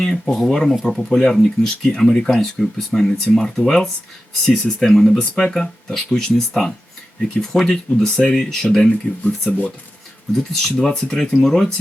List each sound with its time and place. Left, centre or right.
0.0 s speech: centre
0.5 s speech: centre
9.5 s speech: left
10.3 s speech: centre
10.8 s speech: centre